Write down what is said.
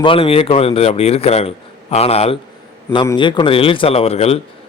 பெரும்பாலும் இயக்குனர் என்று அப்படி இருக்கிறார்கள். ஆனால் நம் இயக்குனர் எழில்சால் அவர்கள்.